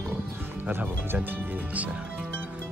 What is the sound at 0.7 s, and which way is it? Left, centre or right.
Speech, right.